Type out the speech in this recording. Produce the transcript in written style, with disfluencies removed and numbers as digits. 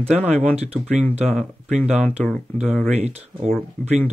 Then I wanted to bring down to the rate, or bring